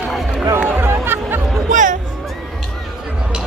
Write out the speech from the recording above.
Where?